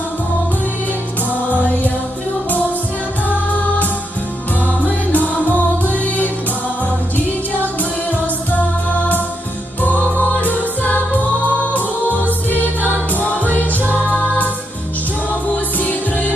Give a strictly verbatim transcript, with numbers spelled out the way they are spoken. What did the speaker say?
Молитва, як любов свята, мамина молитва в дітях вироста. Помолюся Богу в світанковий час, щоб усі три.